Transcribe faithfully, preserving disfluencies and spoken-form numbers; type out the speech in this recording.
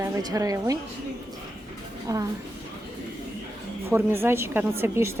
дев'ять гривень. А, в формі зайчика, ну це більш.